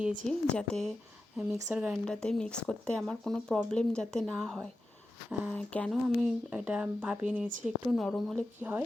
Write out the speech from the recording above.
দিয়েছি যাতে mixer গ্রাইন্ডারতে mix করতে আমার কোনো প্রবলেম যাতে না হয়। কেন আমি এটা ভাপিয়ে নিয়েছি, একটু নরম হলে কী হয়।